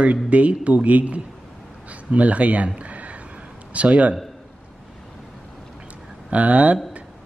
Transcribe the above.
Per day, 2 gig. Malaki yan. So, yun. At,